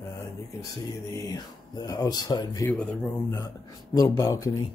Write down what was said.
And you can see the outside view of the room, not little balcony.